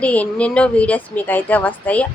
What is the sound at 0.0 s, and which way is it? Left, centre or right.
A woman's voice, centre.